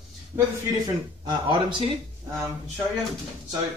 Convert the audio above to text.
We have a few different items here I can show you. So